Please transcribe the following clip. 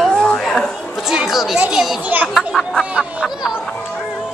But you can call me Steve.